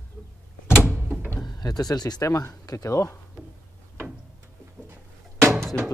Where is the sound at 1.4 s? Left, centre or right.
Left.